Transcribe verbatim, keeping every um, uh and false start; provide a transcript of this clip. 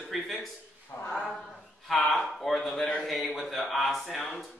The prefix? Ha. Ha, or the letter hey with the ah sound.